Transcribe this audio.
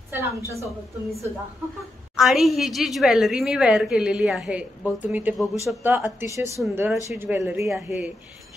चला आमच्यासोबत तुम्ही सुद्धा. आणि ही जी ज्वेलरी मी वेअर केलेली आहे, बघ, तुम्ही ते बघू शकता, अतिशय सुंदर अशी ज्वेलरी आहे.